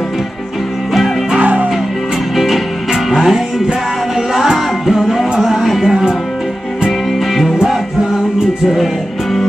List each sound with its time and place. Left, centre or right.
1.4 s music: right
2.3 s music: centre
4.8 s music: centre